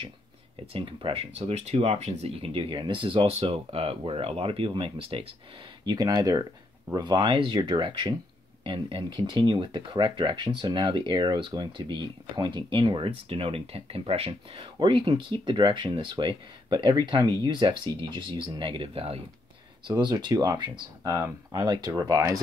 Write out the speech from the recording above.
It's in compression. So there's two options that you can do here, and this is also where a lot of people make mistakes. You can either revise your direction and continue with the correct direction, so now the arrow is going to be pointing inwards, denoting compression, or you can keep the direction this way, but every time you use FCD, just use a negative value. So those are two options. I like to revise.